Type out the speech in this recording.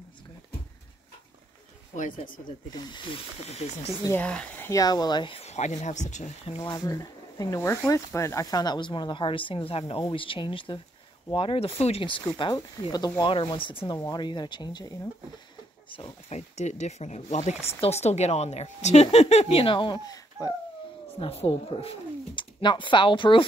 That's good. Why is that? So that they don't do the business thing? Yeah, yeah. Well, I didn't have such an elaborate thing to work with, but I found that was one of the hardest things, was having to always change the water. The food you can scoop out, but the water, once it's in the water, you got to change it, you know? So if I did it different, well, they can still get on there, you know? But it's not foolproof. Not foul-proof.